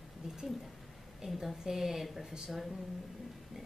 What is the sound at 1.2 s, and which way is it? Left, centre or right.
A woman's voice, centre.